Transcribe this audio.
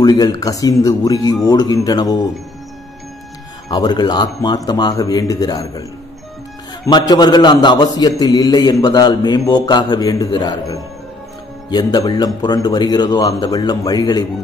துளிகள் கசிந்து உருகி ஓடுகின்றனவோ அவர்கள் ஆத்மார்த்தமாக வேண்டுகிறார்கள். மற்றவர்கள் அந்த அவசியத்தில் இல்லை என்பதால் மேம்போக்காக வேண்டுகிறார்கள். எந்த வெள்ளம் புரண்டு வருகிறதோ அந்த வெள்ளம் வழிகளை